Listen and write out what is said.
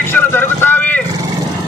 పరీక్షలు జరుగుతాయి.